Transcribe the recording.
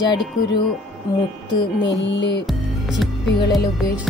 മഞ്ചാടിക്കുരു, മുത്ത്, നെല്ല്, ചിപ്പികളെല്ലാം ഉപയോഗിച്ച്.